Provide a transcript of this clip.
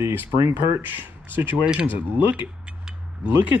The spring perch situations, and look at